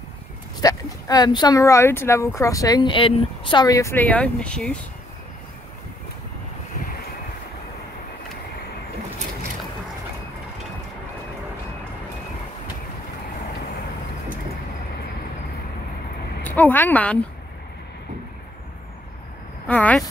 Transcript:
Summer Road level crossing in Surrey of Leo, misuse. Oh, Hangman. Alright.